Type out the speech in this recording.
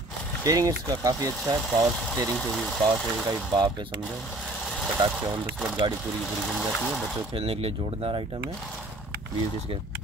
Steering इसका काफ़ी अच्छा है, पावर स्टीयरिंग से भी, पावर स्टीयरिंग का भी बाप है समझो। फटाक से on the spot गाड़ी पूरी की पूरी घूम जाती है। बच्चों खेलने के लिए जोरदार आइटम है। व्हील्स इसके।